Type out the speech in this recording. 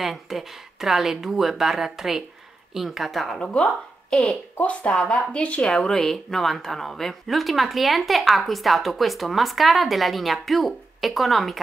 Tra le 2-3 in catalogo e costava 10,99 euro. L'ultima cliente ha acquistato questo mascara della linea più economica.